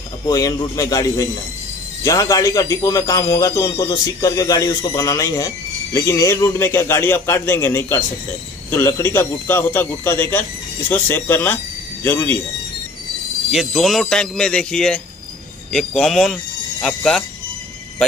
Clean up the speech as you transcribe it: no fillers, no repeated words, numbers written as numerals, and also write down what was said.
आपको N root में गाड़ी भेजना है। जहाँ गाड़ी का डिपो में काम होगा तो उनको तो सीख करके गाड़ी उसको बनाना ही है, लेकिन एन रूट में क्या गाड़ी आप काट देंगे? नहीं काट सकते। तो लकड़ी का गुटका होता, गुटका देकर इसको सेव करना जरूरी है। ये दोनों टैंक में देखिए, ये कॉमन आपका।